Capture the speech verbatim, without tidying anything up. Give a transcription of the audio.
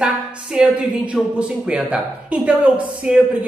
Cento e vinte e um por cinquenta. Então eu sempre que